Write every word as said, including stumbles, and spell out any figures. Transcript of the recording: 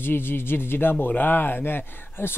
De, de, de, de namorar, né?